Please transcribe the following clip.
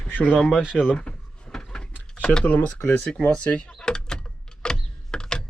Şuradan başlayalım. Shuttle'ımız klasik Massey.